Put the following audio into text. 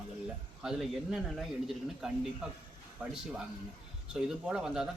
முதல்ல அதில் என்னென்னலாம் எழுதிருக்குன்னு கண்டிப்பாக படித்து வாங்குங்க. ஸோ இது போல் வந்தால் தான்.